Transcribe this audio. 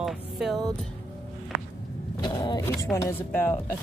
All filled. Each one is about a